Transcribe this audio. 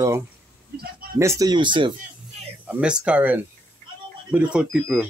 Mr. Yusuf and Miss Karen, beautiful people.